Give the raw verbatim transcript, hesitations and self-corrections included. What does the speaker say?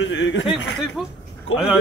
테이프, 테이프? 아니.